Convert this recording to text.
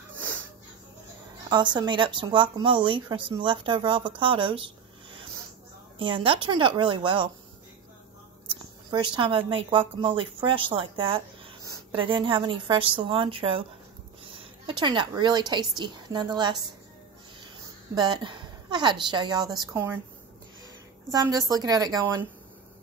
Also made up some guacamole from some leftover avocados. And that turned out really well. First time I've made guacamole fresh like that, but I didn't have any fresh cilantro. It turned out really tasty nonetheless. But I had to show y'all this corn, because I'm just looking at it going,